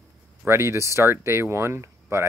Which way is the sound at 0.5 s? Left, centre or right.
Right.